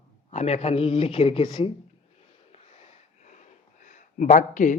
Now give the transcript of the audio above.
আমি এখানে লিখে রেখেছি। বাক্যে।